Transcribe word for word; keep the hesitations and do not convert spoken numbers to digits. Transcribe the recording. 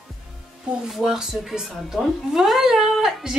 Pour voir ce que ça donne. Voilà, j'ai